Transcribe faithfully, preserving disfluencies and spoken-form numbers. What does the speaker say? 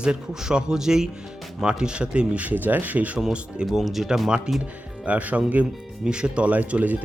খুব সহজেই মাটির সাথে মিশে যায় সেই সমস্ত, এবং যেটা মাটির সঙ্গে মিশে তলায় চলে যেতে।